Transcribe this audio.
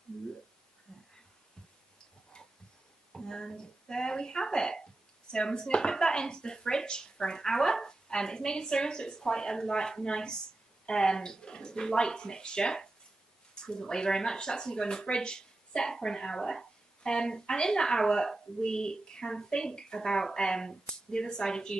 And there we have it. So I'm just going to put that into the fridge for an hour. It's made of cereal, so it's quite a light, nice, light mixture. Doesn't weigh very much. That's going to go in the fridge, set for an hour. And in that hour, we can think about the other side of Jude.